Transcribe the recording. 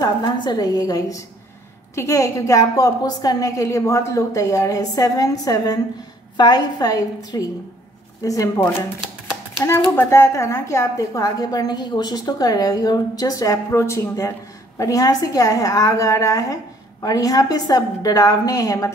सावधान से रहिए गाइस, ठीक है, क्योंकि आपको अपोज करने के लिए बहुत लोग तैयार है। 77553 is important. मैंने आपको बताया था ना कि आप देखो आगे बढ़ने की कोशिश तो कर रहे हो, you are just approaching there, पर यहाँ से क्या है, आग आ रहा है और यहाँ पे सब डरावने हैं।